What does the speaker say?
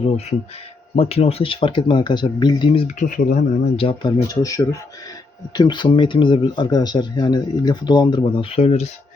Olsun, makine olsun hiç fark etmez arkadaşlar. Bildiğimiz bütün sorulara hemen hemen cevap vermeye çalışıyoruz. Tüm samimiyetimizle arkadaşlar, yani lafı dolandırmadan söyleriz.